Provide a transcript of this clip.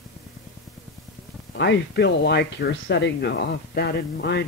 I feel like you're setting off that in my